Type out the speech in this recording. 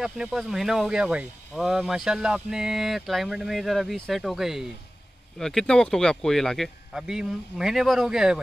अपने पास महीना हो गया भाई, और माशाल्लाह अपने क्लाइमेट में इधर अभी सेट हो गए। कितना वक्त हो गया आपको ये लाके? अभी महीने भर हो गया है।